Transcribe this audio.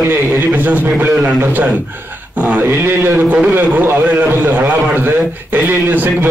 Any business people will understand. ಎಲ್ಲಿ ಎಲ್ಲಿ ಅದು ಕೊಡಬೇಕು ಅವರೆಲ್ಲ ಬಂದು ಹಳ್ಳ ಮಾಡದೆ, ಎಲ್ಲಿ ಎಲ್ಲಿ ಸಿಗ್ಬೇಕು.